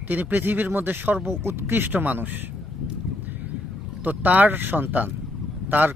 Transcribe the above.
তিনি পৃথিবীর মধ্যে সর্ব উৎকৃষ্ট মানুষ। তো তার সন্তান, তার